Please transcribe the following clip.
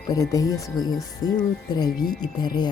Передає свою силу траві і деревам.